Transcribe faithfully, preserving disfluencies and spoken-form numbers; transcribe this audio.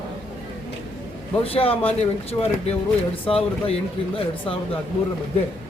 ಬಹುಶಃ ಮಾನ್ಯ ವೆಂಕಟಶಿವಾರೆಡ್ಡಿ ಅವರು ಎರಡು ಸಾವಿರದ ಎಂಟರಿಂದ ಎರಡು ಸಾವಿರದ ಹದಿಮೂರರ ಮಧ್ಯೆ.